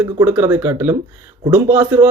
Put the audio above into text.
கொடுக்கறதை காட்டிலும் குடும்ப ஆசீர்வாதம்.